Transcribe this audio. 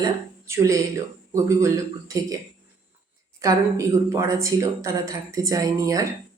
চলে এলো গোপীবল্লভপুর থেকে, কারণ পিহুর পড়া ছিল, তারা থাকতে চায়নি আর।